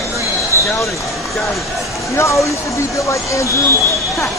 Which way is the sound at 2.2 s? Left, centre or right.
Left.